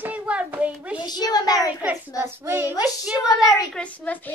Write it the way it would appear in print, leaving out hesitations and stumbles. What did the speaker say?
2, 1. We wish you a Merry Christmas. We wish you a Merry Christmas.